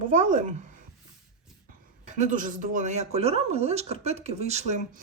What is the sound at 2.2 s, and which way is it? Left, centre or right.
Speech, right.